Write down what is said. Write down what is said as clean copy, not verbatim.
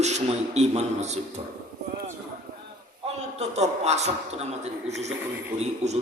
সময় ঈমান নসিব করো। অন্তত 5 ওয়াক্ত নামাজের উজু যখন করি, উজু।